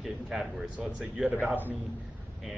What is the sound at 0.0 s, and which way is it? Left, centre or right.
A man's voice, centre.